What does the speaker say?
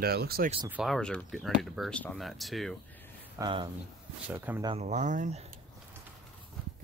Looks like some flowers are getting ready to burst on that too. So coming down the line,